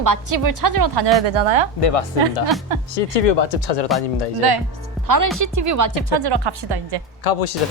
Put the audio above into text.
맛집을 찾으러 다녀야 되잖아요? 네, 맞습니다. City view 맛집 찾으러 다닙니다, 이제. 네. 다른 city view 맛집 찾으러 갑시다, 이제. 가보시죠.